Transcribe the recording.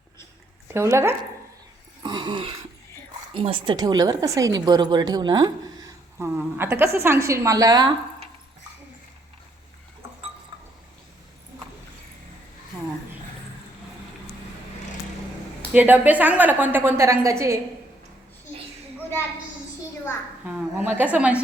ठेवलं का? मस्त ठेवलं बरं का सईने, बरोबर ठेवलं. हां, आता कसं सांगशील मला? हां, हे डबे सांग मला कोणत्या कोणत्या रंगाचे. गुलाबी, हिरवा. हां, मग कसं म्हणशील?